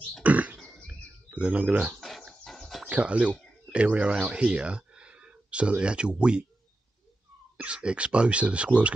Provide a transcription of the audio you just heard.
But then I'm going to cut a little area out here so that the actual wheat is exposed so the squirrels